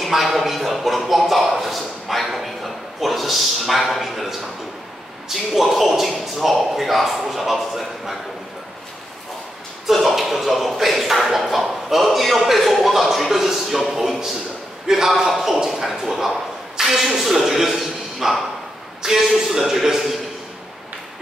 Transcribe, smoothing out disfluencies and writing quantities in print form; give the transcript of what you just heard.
Micrometer，我的光罩可能是5 micrometer 或者是10 micrometer 的长度。经过透镜之后，我可以把它缩小到只剩1 micrometer。这种就叫做倍缩光罩。而应用倍缩光罩绝对是使用投影式的，因为它要靠透镜才能做到。接触式的绝对是1比1嘛，接触式的绝对是1比1。